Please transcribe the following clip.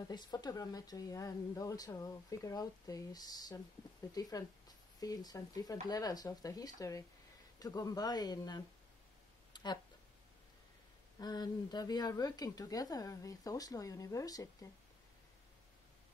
This photogrammetry and also figure out these the different fields and different levels of the history to combine app. And we are working together with Oslo University.